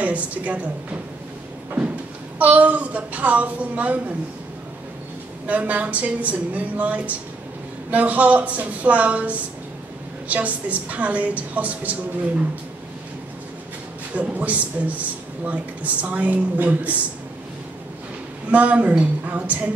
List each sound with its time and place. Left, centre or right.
0.0 s speech: right
2.3 s speech: right
5.5 s speech: right
14.1 s speech: right
18.5 s speech: right